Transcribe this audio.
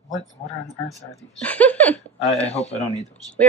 What on earth are these? I hope I don't need those. We